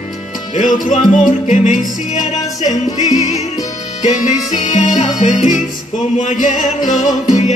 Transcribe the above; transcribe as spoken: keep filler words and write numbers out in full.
De otro amor que me hiciera sentir, que me hiciera feliz como ayer lo fui.